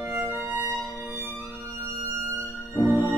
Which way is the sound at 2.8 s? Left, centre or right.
Left.